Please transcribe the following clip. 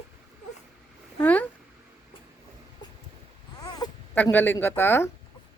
Ha? Tanggalin ko to?